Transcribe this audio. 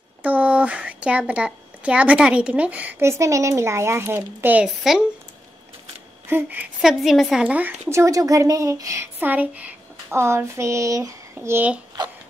तो क्या बता रही थी मैं, तो इसमें मैंने मिलाया है बेसन, सब्ज़ी मसाला, जो जो घर में है सारे, और फिर ये।